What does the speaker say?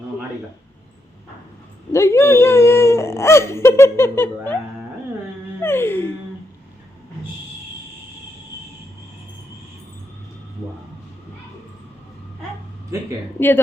ಮಾಡೀಗ. ಅಯ್ಯೋ ಅಯ್ಯೋ ಅಯ್ಯೋ. ಏಕೆ? ಇದು.